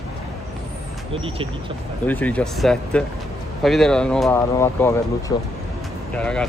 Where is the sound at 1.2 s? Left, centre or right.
Centre.